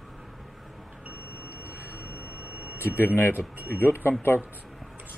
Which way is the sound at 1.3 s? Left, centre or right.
Right.